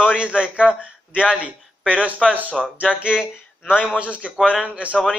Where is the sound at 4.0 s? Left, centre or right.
Right.